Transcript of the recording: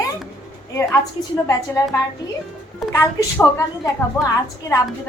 আজকে ছিল bachelor party, কালকে সকালে দেখাবো। আজকের আপডেট।